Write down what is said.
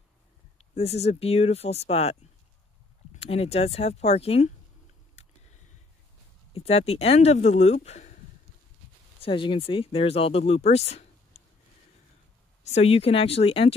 This is a beautiful spot, and it does have parking. It's at the end of the loop. So as you can see, there's all the loopers. So you can actually enter.